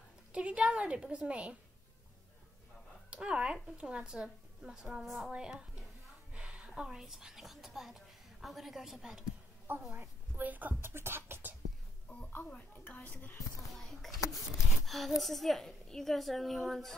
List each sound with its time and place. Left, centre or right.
0.3 s a woman's voice: centre
3.1 s a woman's voice: centre
5.3 s a woman's voice: centre
9.7 s a woman's voice: right
10.9 s music: right
12.3 s a child's voice: left
13.7 s a woman's voice: centre